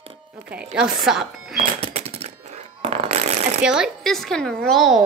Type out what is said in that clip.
Okay, I'll stop. I feel like this can roll.